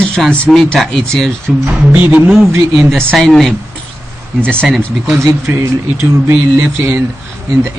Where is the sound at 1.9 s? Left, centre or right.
Right.